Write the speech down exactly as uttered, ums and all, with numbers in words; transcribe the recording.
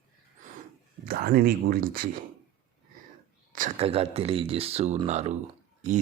దానిని గురించి చక్కగా తెలియజేస్తూ ఉన్నారు. ఈ.